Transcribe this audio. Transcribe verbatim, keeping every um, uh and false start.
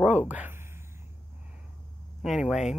Rogue. Anyway,